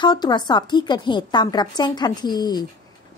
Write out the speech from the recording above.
เข้าตรวจสอบที่เกิดเหตุตามรับแจ้งทันที